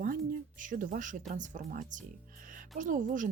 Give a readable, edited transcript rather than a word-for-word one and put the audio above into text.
Щодо вашої трансформації. Можливо, ви вже